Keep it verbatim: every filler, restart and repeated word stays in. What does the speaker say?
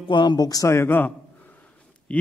과 목사회가.